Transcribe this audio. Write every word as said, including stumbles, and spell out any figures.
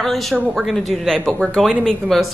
Not really sure what we're gonna do today, but we're going to make the most